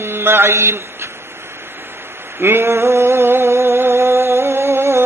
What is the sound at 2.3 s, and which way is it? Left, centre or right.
Mantra, right.